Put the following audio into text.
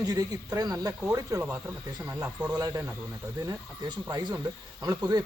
രൂപയ്ക്ക് ഇത്രയും നല്ല ക്വാളിറ്റി ഉള്ള പാത്രം അത്യാവശ്യം നല്ല അഫോർഡബിൾ ആയിട്ട് തന്നെ തോന്നുന്നു കേട്ടോ. ഇതിന് അത്യാവശ്യം പ്രൈസ് ഉണ്ട്. നമ്മൾ പൊതുവെ.